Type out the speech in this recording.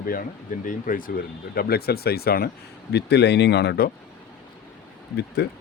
രൂപയാണ് ഇതിന്റെയും പ്രൈസ് വരുന്നത്. XXL സൈസാണ്. വിത്ത് ലൈനിങ് ആണ് കേട്ടോ. വിത്ത്.